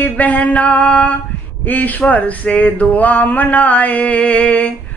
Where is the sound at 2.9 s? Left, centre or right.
Left.